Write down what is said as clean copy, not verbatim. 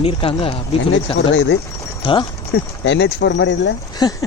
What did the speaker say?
பண்ணியிருக்காங்க அப்படின்னு சொல்லியிருக்காங்க. NH4 தான் இது. ஆ? NH4 மாதிரி இல்லை.